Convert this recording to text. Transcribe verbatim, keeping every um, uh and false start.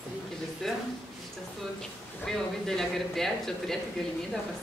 Sveiki visi. Iš tiesų tikrai labai didelė garbė čia turėti galimybę.